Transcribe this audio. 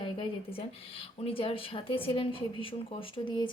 জায়গায় যেতে চান। উনি যার সাথে ছিলেন সে ভীষণ কষ্ট দিয়েছে।